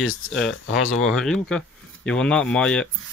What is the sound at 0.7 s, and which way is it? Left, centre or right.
Speech, left.